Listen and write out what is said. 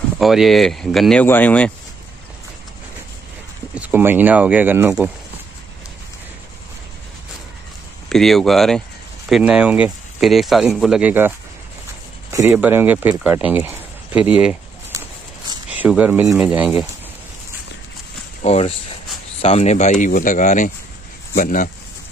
और ये गन्ने उगाए हुए हैं, इसको महीना हो गया गन्नों को, फिर ये उगा रहे हैं, फिर नए होंगे, फिर एक साल इनको लगेगा, फिर ये बड़े होंगे, फिर काटेंगे, फिर ये शुगर मिल में जाएंगे। और सामने भाई वो लगा रहे हैं बन्ना।